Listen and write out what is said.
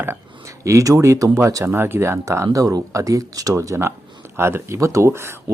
ಈ ಜೋಡಿ ತುಂಬಾ ಚೆನ್ನಾಗಿದೆ ಅಂತ ಅಂದವರು ಅದೆಷ್ಟೋ ಜನ. ಆದರೆ ಇವತ್ತು.